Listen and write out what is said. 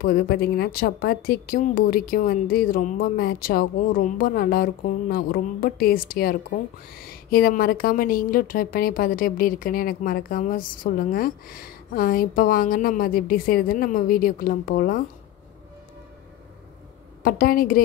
போது பார்த்திங்கன்னா சப்பாத்திக்கும் பூரிக்கும் வந்து இது ரொம்ப மேட்ச் ஆகும், ரொம்ப நல்லாயிருக்கும், ரொம்ப டேஸ்டியாக இருக்கும். இதை மறக்காமல் நீங்களும் ட்ரை பண்ணி பார்த்துட்டு எப்படி இருக்குன்னு எனக்கு மறக்காமல் சொல்லுங்கள். இப்போ வாங்க நம்ம அது எப்படி செய்கிறதுன்னு நம்ம வீடியோக்குள்ளே போகலாம். பட்டாணி கிரேவி.